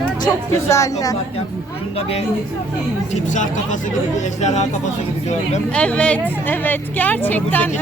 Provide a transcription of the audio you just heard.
Çok güzeller. Toplarken şunda bir timsah kafası gibi, bir ejderha kafası gibi gördüm. Evet, gerçekten.